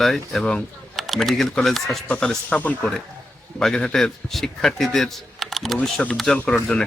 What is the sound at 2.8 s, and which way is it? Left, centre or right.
Speech, centre.